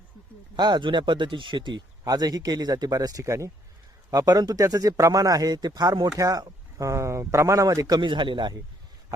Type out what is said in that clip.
हा जुन्या पद्धतीची शेती आजही केली जाते बऱ्याच ठिकाणी, परंतु त्याचं जे प्रमाण आहे ते फार मोठ्या प्रमाणामध्ये कमी झालेलं आहे.